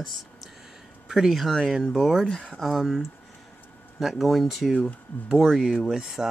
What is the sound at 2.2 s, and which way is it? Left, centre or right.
Speech, left.